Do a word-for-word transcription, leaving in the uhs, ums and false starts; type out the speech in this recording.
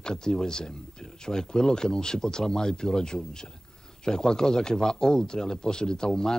Cattivo esempio, cioè quello che non si potrà mai più raggiungere, cioè qualcosa che va oltre alle possibilità umane.